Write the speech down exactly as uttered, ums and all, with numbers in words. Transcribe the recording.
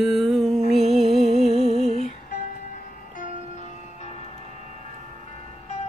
Me.